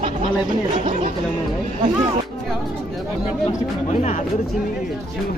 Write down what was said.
मलाई पनि यसो खेलाउनु होला है। होइन, हात गरेर जिमी।